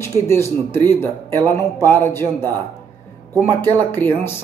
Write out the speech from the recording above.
E desnutrida, ela não para de andar. Como aquela criança.